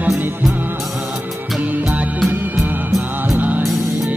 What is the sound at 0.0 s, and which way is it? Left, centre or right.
Music, right.